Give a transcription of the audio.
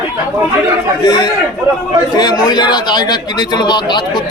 যে মহিলারা জায়গা কিনেছিল বা কাজ করতে।